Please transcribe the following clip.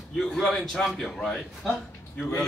You are in champion, right? Huh? You.